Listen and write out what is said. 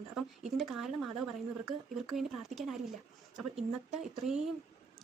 അപ്പം ഇതിന്റെ കാരണം മാതാവ് പറയുന്നത് ഇവർക്ക് വേണ്ടി പ്രാർത്ഥിക്കാൻ ആരുമില്ല. അപ്പം ഇന്നത്തെ ഇത്രയും.